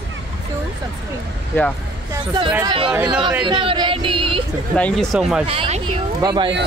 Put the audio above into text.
To subscribe. Yeah. Subscribe to Abhinav Reddy. Thank you so much. Thank you. Bye bye.